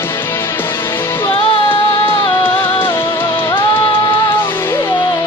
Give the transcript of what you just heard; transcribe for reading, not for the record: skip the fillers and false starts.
Whoa, yeah.